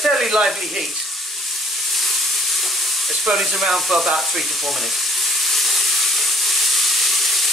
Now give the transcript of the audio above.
Fairly lively heat. Let's throw these around for about 3 to 4 minutes.